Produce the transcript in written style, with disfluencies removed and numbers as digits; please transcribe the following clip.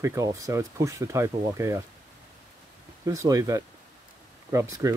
Click off, so it's pushed the Taperloc out. Just leave that grub screw